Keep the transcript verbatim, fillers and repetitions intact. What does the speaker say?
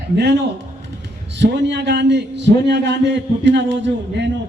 నేను సోనియా గాంధీ సోనియా గాంధీ పుట్టినరోజు నేను.